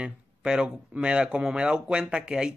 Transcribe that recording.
Pero como me he dado cuenta que hay